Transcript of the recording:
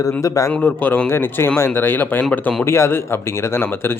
இருந்து பெங்களூர் போகிறவங்க நிச்சயமாக இந்த ரயிலை பயன்படுத்த முடியாது அப்படிங்கிறத நம்ம தெரிஞ்சு.